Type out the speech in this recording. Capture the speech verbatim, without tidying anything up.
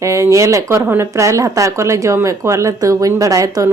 ᱧᱮᱞᱮᱫ ᱠᱚ ᱨᱮᱦᱚᱸ ᱯᱨᱟᱭ ᱞᱮ ᱦᱟᱛᱟᱣᱮᱫ ᱠᱚᱣᱟᱞᱮ, ᱡᱚᱢᱮᱫ ᱠᱚᱣᱟᱞᱮ, ᱛᱟᱹᱣ ᱵᱟᱹᱧ ᱵᱟᱲᱟᱭᱟ ᱛᱚ᱾